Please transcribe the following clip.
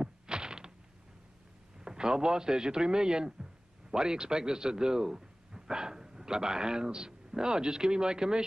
Well, boss, there's your $3 million. What do you expect us to do? Clap our hands? No, just give me my commission.